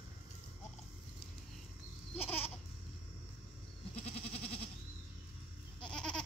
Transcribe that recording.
(no speech)